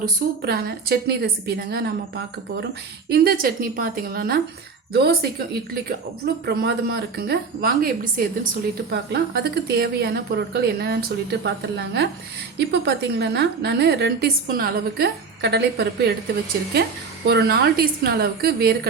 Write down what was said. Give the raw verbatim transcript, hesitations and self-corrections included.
ஒரு சூப்பரான சட்னி ரெசிபி தாங்க நம்ம பார்க்க போகிறோம். இந்த சட்னி பார்த்தீங்கன்னா தோசைக்கும் இட்லிக்கும் அவ்வளோ பிரமாதமாக இருக்குங்க. வாங்க எப்படி செய்யுதுன்னு சொல்லிட்டு பார்க்கலாம். அதுக்கு தேவையான பொருட்கள் என்னென்னு சொல்லிட்டு பார்த்துடலாங்க. இப்போ பார்த்தீங்கன்னா நான் ரெண்டு டீஸ்பூன் அளவுக்கு கடலைப்பருப்பு எடுத்து வச்சுருக்கேன். ஒரு நாலு டீஸ்பூன் அளவுக்கு வேர்க்கடலை.